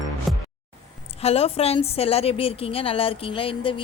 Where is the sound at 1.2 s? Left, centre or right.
Left.